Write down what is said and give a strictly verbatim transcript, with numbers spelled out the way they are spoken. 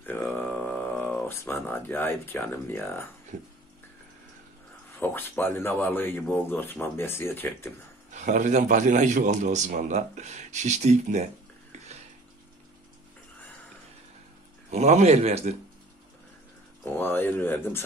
Ya, Osman acayip canım ya. Fox balina balığı gibi oldu Osman. Besiye çektim. Harbiden balina gibi oldu Osman da. Şişti ipne. Ona mı el verdin? Ona el verdim.